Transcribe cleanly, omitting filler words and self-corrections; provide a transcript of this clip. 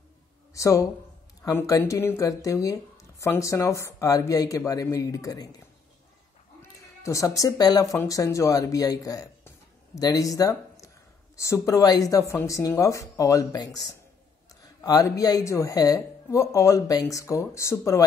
सो हम कंटिन्यू करते हुए function of RBI के बारे में रीड करेंगे। तो सबसे पहला फंक्शन जो आरबीआई का है, that is the supervise the functioning of all banks. RBI जो है वो ऑल बैंक्स को सुपरवाइज।